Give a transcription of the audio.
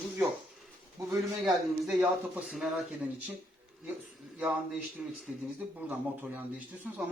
Yok. Bu bölüme geldiğimizde yağ tapası merak eden için yağını değiştirmek istediğinizde buradan motor yağını değiştiriyorsunuz ama.